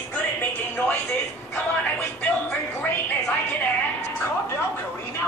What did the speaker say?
Good at making noises. Come on, I was built for greatness. I can act. Calm down, Cody.